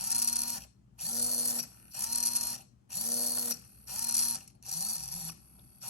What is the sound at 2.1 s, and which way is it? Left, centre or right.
Ratchet, centre.